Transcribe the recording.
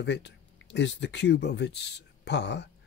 Of it is the cube of its power.